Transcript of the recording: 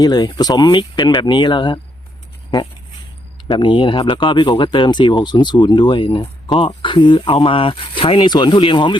นี่เลยผสม mix เป็นแบบนี้แล้วครับ เนี่ย แบบนี้นะครับ แล้วก็พี่กบก็เติม 4600 ด้วยนะก็คือเอามาใช้ในสวนทุเรียนของพี่